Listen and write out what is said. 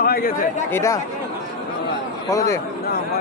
এটা কত দিয়ে?